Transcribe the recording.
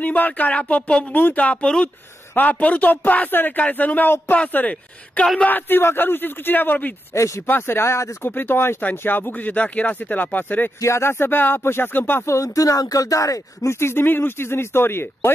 Animal care a pe pământ a apărut o pasăre care se numea o pasăre. Calmați-vă că nu știți cu cine vorbiți. E, și pasărea aia a descoperit-o Einstein și a avut grijă dacă era sete la pasăre și i-a dat să bea apă și a scâmpat fântâna în căldare. Nu știți nimic, nu știți în istorie. Băi,